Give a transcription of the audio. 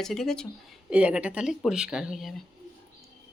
আছে, দেখেছো? এই জায়গাটা তাহলে পরিষ্কার হয়ে যাবে।